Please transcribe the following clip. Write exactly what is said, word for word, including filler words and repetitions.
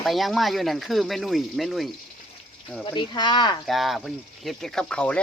ไปย่างมาอยู่นั่นคือแม่นุ่ยแม่นุ่ยเออ สวัสดีค่ะ จ้าเพิ่นเฮ็ดกับเขาวแล้ว